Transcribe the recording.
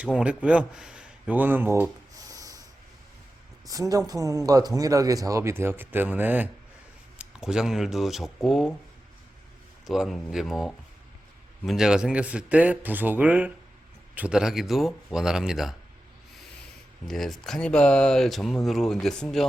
시공을 했고요. 요거는 뭐 순정품과 동일하게 작업이 되었기 때문에 고장률도 적고 또한 이제 뭐 문제가 생겼을 때 부속을 조달하기도 원활합니다. 이제 카니발 전문으로 이제 순정.